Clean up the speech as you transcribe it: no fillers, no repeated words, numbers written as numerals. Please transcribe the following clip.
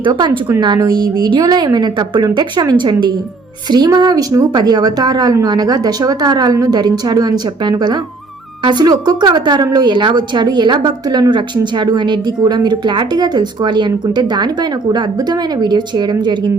పంచుకున్నాను. ఈ వీడియోలో ఏమైనా తప్పులుంటే క్షమించండి. శ్రీ మహావిష్ణువు 10 అవతారాలను అనగా దశావతారాలను ధరించాడు అని చెప్పాను కదా. అసలు ఒక్కొక్క అవతారంలో ఎలా వచ్చాడు, ఎలా భక్తులను రక్షించాడు అనేది కూడా మీరు క్లారిటీగా తెలుసుకోవాలి అనుకుంటే దానిపైన కూడా అద్భుతమైన వీడియో చేయడం జరిగింది.